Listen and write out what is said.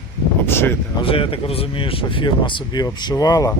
Обшити. А вже я так розумію, що фірма собі обшивала.